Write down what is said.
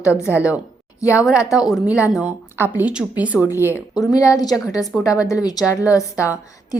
झालं. यावर आता उर्मिलानं आपली चुप्पी सोडली आहे. उर्मिलाला तिच्या घटस्फोटाबद्दल विचारलं असता ती